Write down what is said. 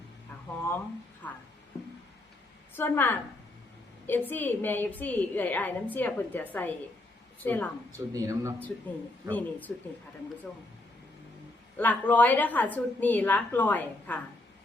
ค่ะหอมค่ะ ส่วนมาก FC แม่ FC เอื้อยอ้ายน้ำเสียเพิ่นจะใส่เซรั่ม ชุดนี้น้ำเนาะ ชุดนี้ ครับ นี่ชุดนี้ค่ะท่านผู้ชมหลักร้อยนะคะชุดนี้หลักร้อยค่ะ